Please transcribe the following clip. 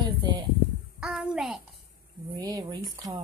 Is that? Red. Red race car.